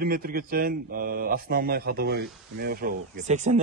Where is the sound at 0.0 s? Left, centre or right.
Right.